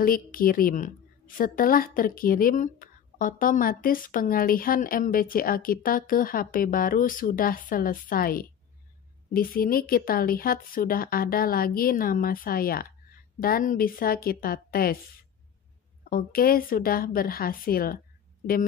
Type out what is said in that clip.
Klik kirim. Setelah terkirim, otomatis pengalihan MBCA kita ke HP baru sudah selesai. Di sini kita lihat sudah ada lagi nama saya dan bisa kita tes. Oke, sudah berhasil.